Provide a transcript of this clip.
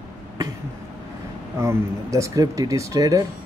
The script, it is traded.